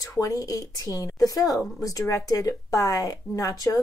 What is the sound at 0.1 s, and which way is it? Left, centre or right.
Speech, left.